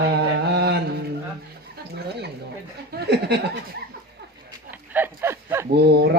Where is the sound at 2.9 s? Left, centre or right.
Right.